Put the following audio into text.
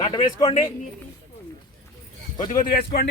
అటు వేసుకోండి, కొద్ది కొద్దిగా వేసుకోండి.